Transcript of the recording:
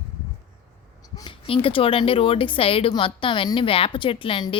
ఇంకా చూడండి రోడ్డుకి సైడ్ మొత్తం అవన్నీ వేప చెట్లు అండి.